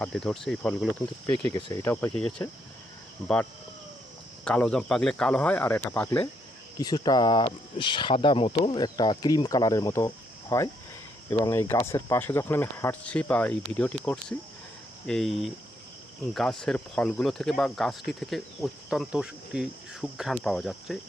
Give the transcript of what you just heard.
হাতে ধরছে, এই ফলগুলো কিন্তু পেকে গেছে, এটাও পেকে গেছে। বাট কালো জাম পাকলে কালো হয়, আর এটা পাকলে কিছুটা সাদা মতো, একটা ক্রিম কালারের মতো হয়। এবং এই গাছের পাশে যখন আমি হাঁটছি বা এই ভিডিওটি করছি, এই গাছের ফলগুলো থেকে বা গাছটি থেকে অত্যন্ত একটি সুঘ্রাণ পাওয়া যাচ্ছে।